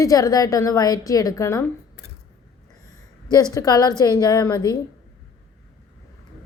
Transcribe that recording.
ചെറുതായിട്ടൊന്ന് വഴറ്റിയെടുക്കണം. Just colour change ആയാൽ മതി.